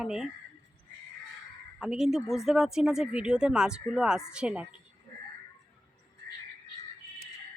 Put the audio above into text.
আমি কিন্তু বুঝতে পারছি না যে ভিডিওতে মাছগুলো আসছে নাকি।